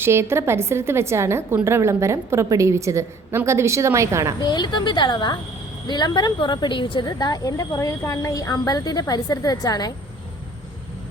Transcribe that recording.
ക്ഷേത്ര പരിസരത്ത് വെച്ചാണ് കുണ്ട്ര വിളംബരം പുറപ്പെടുവിച്ചത്. നമുക്കത് വിശദമായി കാണാം. വേലുത്തമ്പി ദളവ വിളംബരം പുറപ്പെടുവിച്ചത് ദാ എന്റെ പുറകിൽ കാണുന്ന ഈ അമ്പലത്തിന്റെ പരിസരത്ത് വെച്ചാണ്.